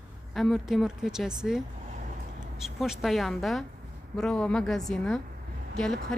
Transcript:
Amir Temur ko'chasi, shu pochta yonida Bravo magazini. Kelib.